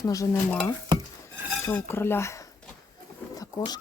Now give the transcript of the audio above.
Вже нема. Цього кроля також.